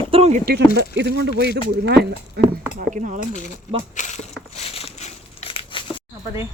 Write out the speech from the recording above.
ഇത്രയും കിട്ടിയിട്ടുണ്ട്. ഇതും കൊണ്ട് പോയി ഇത് പുഴുങ്ങാ എന്ന്. ബാക്കി നാളെയും പുഴുങ്ങാം. ബാ. അപ്പോൾ ദേ.